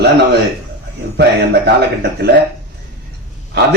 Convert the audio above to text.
நம்ம இப்ப அந்த காலகட்டத்தில்.